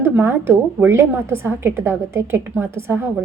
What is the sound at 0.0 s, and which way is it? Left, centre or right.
A woman's voice, right.